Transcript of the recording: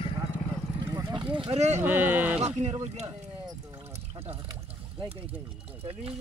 अरे बाकी नहीं रे भैया। हटा हटा हटा, गई गई गई। चली।